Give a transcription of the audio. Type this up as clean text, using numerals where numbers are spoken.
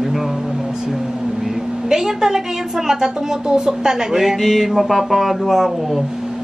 Hindi na ano kasi yung wig. Ganyan talaga yan sa mata, tumutusok talaga yan. Pwede mapapakaluwa ako.